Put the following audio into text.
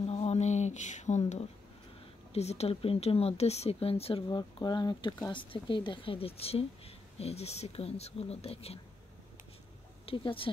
অনেক সুন্দর ডিজিটাল প্রিন্টের মধ্যে সিকোয়েন্সের ওয়ার্ক করা। আমি একটু কাছ থেকেই দেখাই দিচ্ছি, এই যে সিকোয়েন্সগুলো দেখেন, ঠিক আছে।